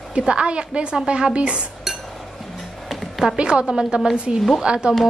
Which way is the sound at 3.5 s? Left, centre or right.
Right.